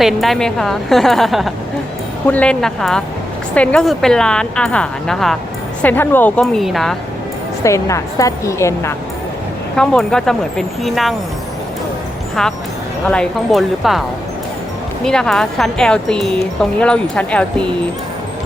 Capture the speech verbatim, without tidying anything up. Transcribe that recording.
เซนได้ไหมคะ พูดเล่นนะคะ เซนก็คือเป็นร้านอาหารนะคะเซ็นทรัลเวิลด์ก็มีนะ เซนอะ Z E N อะ ข้างบนก็จะเหมือนเป็นที่นั่ง พักอะไรข้างบนหรือเปล่า นี่นะคะ ชั้น L G ตรงนี้เราอยู่ชั้น L G.